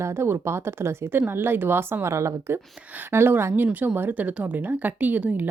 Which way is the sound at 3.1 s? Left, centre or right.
Right.